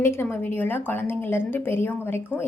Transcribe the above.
இன்றைக்கி நம்ம வீடியோவில் குழந்தைங்கள்லேருந்து பெரியவங்க வரைக்கும்.